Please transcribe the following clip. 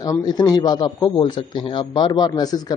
हम इतनी ही बात आपको बोल सकते हैं। आप बार बार मैसेज कर।